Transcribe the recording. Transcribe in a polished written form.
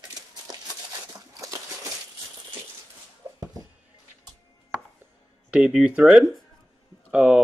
Debut thread.